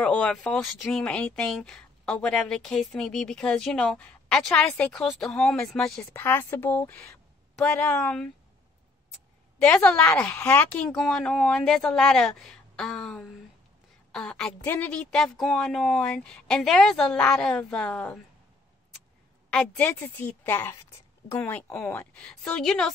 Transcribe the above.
Or a false dream or anything or whatever the case may be, because, you know, I try to stay close to home as much as possible. But there's a lot of hacking going on. There's a lot of identity theft going on. And there is a lot of identity theft going on. So, you know,